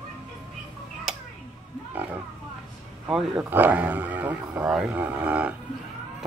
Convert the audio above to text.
Okay. Oh, you're crying. Don't cry.